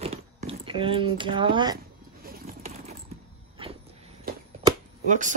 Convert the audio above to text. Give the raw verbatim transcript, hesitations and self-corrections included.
And that looks